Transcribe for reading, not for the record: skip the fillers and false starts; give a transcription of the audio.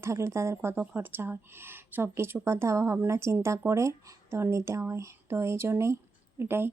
থাকলে তাদের কত খরচা হয়, সব কিছু কথা ভাবনা চিন্তা করে তো নিতে হয়। তো এই জন্যেই এটাই।